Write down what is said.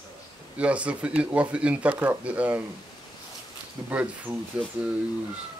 Yeah, so we have to intercrop the breadfruit, you have to use.